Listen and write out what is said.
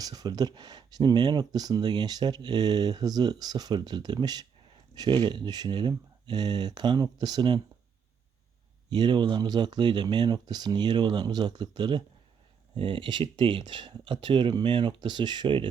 Sıfırdır. Şimdi M noktasında gençler hızı sıfırdır demiş. Şöyle düşünelim. K noktasının yere olan uzaklığıyla M noktasının yere olan uzaklıkları eşit değildir. Atıyorum M noktası şöyle.